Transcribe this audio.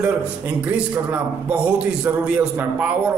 Increase करना बहुत ही जरूरी है, उसमें पावर।